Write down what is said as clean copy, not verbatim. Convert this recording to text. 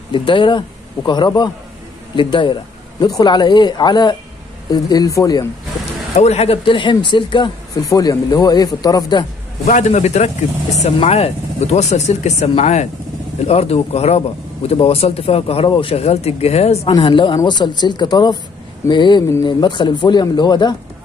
للدايره وكهرباء للدايره. ندخل على إيه؟ على ال volume. أول حاجة بتلحم سلكه في ال volume اللي هو إيه؟ في الطرف ده. وبعد ما بتركب السماعات بتوصل سلك السماعات الأرض والكهرباء، وتبقى وصلت فيها كهرباء وشغلت الجهاز. طبعا هنوصل سلك طرف من إيه؟ من مدخل ال volume اللي هو ده.